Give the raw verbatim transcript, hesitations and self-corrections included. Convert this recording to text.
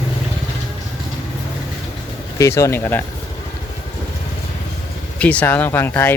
พี่โซนนี่ก็ได้ พี่สาวทางฝั่งไทย.